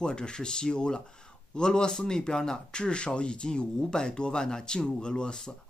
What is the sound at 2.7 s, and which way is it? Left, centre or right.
Speech, left.